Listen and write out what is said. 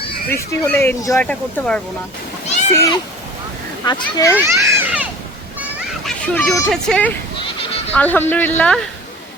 বৃষ্টি হলে এনজয়টা করতে পারবো না। সি, আজকে সূর্য উঠেছে, আলহামদুলিল্লাহ।